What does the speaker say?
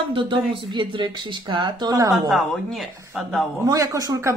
Do domu z Biedry Krzyśka, to lało. Padało, nie, padało. Moja koszulka.